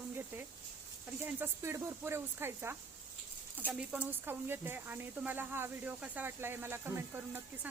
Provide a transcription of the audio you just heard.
घेते, कारण की ह्यांचा स्पीड भरपूर आहे ऊस खायचा. आता मी पण ऊस खाऊन घेते आणि तुम्हाला हा व्हिडिओ कसा वाटला हे मला कमेंट करून नक्की सांगा.